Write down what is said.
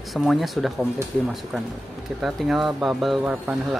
Semuanya sudah komplit dimasukkan. Kita tinggal bubble wrapan heula.